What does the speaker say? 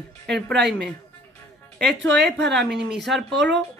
El primer. Esto es para minimizar poros.